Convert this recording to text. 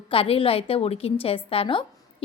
కర్రీలో అయితే ఉడికించేస్తాను.